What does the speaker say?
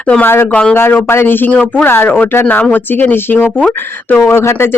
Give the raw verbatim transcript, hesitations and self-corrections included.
তোমার গঙ্গার ওপারে নৃসিংহপুর, আর ওটার নাম হচ্ছে গিয়ে নৃসিংহপুর। তো ওখানটায় যে।